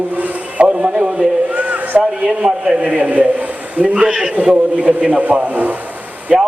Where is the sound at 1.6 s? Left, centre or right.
Right.